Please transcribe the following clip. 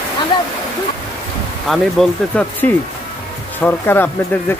আমি বলতে চাচ্ছি, সরকার আপনাদের যে